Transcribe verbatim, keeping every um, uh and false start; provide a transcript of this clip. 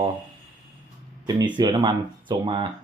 จะมีเสือน้ำมันส่งมา